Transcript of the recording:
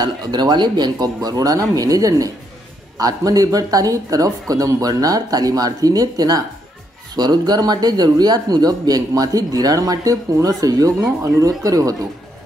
અગ્રવાલે bank of બરોડાના મેનેજરને આત્મનિર્ભરતાની તરફ કદમ ભરનાર તાલીમાર્થીને તેના સ્વરોજગાર માટે જરૂરિયાત મુજબ બેંકમાંથી ધિરાણ માટે પૂર્ણ સહયોગનો અનુરોધ કર્યો હતો.